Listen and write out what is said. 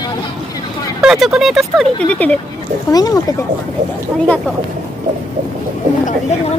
ほら、チョコレートストーリーって出てる。ごめんね、持ってて。ありがとう。なんか意外と。